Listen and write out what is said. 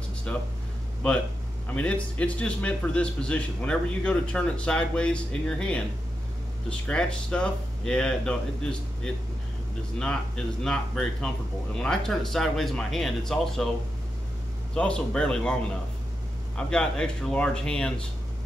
And stuff. But I mean, it's just meant for this position. Whenever you go to turn it sideways in your hand to scratch stuff, yeah, it is not very comfortable. And when I turn it sideways in my hand, it's also barely long enough. I've got extra large hands.